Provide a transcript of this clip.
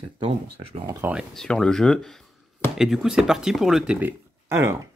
Là-dedans, bon, ça je le rentrerai sur le jeu. Et du coup, c'est parti pour le TB. Alors,